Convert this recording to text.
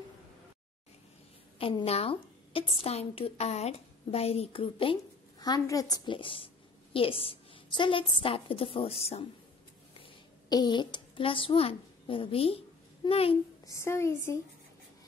And now it's time to add by regrouping hundreds place. Yes, so let's start with the first sum. 8 plus 1 will be 9. So easy.